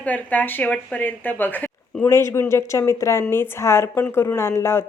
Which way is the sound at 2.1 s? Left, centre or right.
Left.